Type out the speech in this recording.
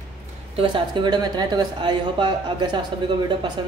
तो बस आज के वीडियो में इतना ही। तो बस I hope आप सभी को वीडियो पसंद।